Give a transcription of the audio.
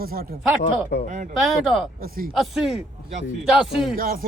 60 60 65 80 80 85۔ 400۔